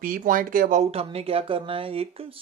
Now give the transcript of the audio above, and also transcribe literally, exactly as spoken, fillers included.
P point के about हमने क्या करना है, एक।